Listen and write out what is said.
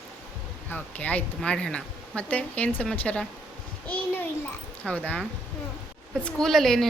Okay, ಆಯಿತು, ಮಾಡೋಣ. ಮತ್ತೆ ಏನು ಸಮಾಚಾರ? ಏನೂ ಇಲ್ಲ. ಹೌದಾ? ಮತ್ತು ಸ್ಕೂಲಲ್ಲಿ ಏನು?